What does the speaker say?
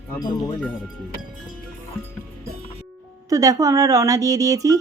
তো দেখো আমরা রওনা দিয়ে দিয়েছি।